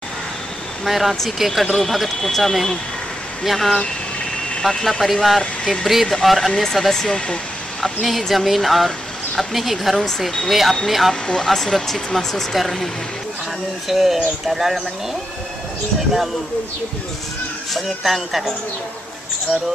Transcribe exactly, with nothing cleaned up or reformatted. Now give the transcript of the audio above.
मैं रांची के कडरू भगत कोचा में हूँ। यहाँ बाखला परिवार के वृद्ध और अन्य सदस्यों को अपने ही ज़मीन और अपने ही घरों से वे अपने आप को असुरक्षित महसूस कर रहे हैं। हम से दलाल मने एकदम बड़ी तंग कर रहे हैं और।